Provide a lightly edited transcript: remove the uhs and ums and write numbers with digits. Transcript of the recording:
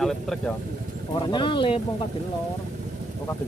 Nyalip truk ya. Orang nyalip wong kadelor. Oh, kabeh.